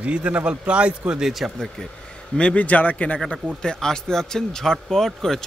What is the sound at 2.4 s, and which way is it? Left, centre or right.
Speech, left.